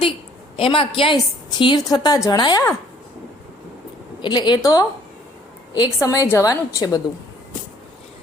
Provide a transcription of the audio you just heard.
એમાં ક્યાંય સ્થિર થતા જણાયા? એટલે એ તો એક સમયે જવાનું જ છે બધું.